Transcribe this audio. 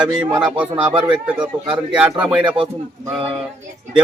आम्ही मनापासून आभार व्यक्त करतो, कारण की 18 महिन्यापासून.